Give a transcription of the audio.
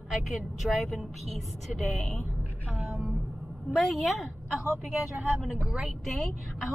I could drive in peace today. But yeah, I hope you guys are having a great day. I